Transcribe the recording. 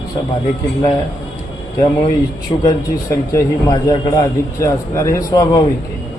बालेकिल्ला आहे, त्यामुळे इच्छुकांची संख्या ही माझ्याकडे अधिकची असणार हे स्वाभाविक आहे.